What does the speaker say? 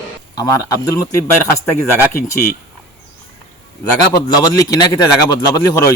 আমার আব্দুল মুতলিব ভাইর কাছ থাকি জাগা কিনছি, জাগা বদলা বদলি কিনা কিতা জাগা বদলা বদলি করা।